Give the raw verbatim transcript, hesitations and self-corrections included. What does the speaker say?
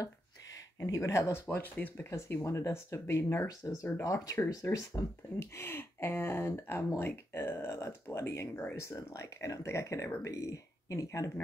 And he would have us watch these because he wanted us to be nurses or doctors or something. And I'm like, uh, that's bloody and gross. And like, I don't think I could ever be any kind of nurse.